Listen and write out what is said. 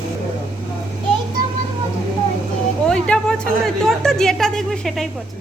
এইটা আমার পছন্দ হয়েছে। ওইটা পছন্দ, তোর তো যেটা দেখবে সেটাই পছন্দ।